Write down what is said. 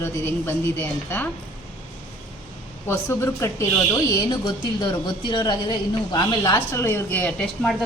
ಇದು ಹೆಂಗೆ ಬಂದಿದೆ ಅಂತ. ಹೊಸೊಬ್ರು ಕಟ್ಟಿರೋದು, ಏನು ಗೊತ್ತಿಲ್ಲದವರು. ಗೊತ್ತಿರೋರಾಗಿದ್ರೆ ಇನ್ನು ಆಮೇಲೆ ಲಾಸ್ಟಲ್ಲಿ ಇವ್ರಿಗೆ ಟೆಸ್ಟ್ ಮಾಡಿದಾಗ.